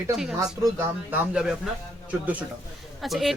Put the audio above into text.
এটা মাত্র দাম যাবে আপনার 1400 টাকা। আচ্ছা।